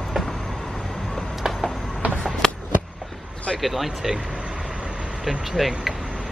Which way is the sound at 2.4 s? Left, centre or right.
Centre.